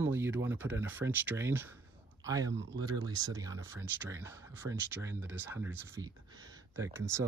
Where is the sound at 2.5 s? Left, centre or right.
Right.